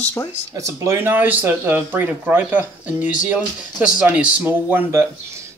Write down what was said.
Please. It's a Bluenose, the breed of groper in New Zealand. This is only a small one, but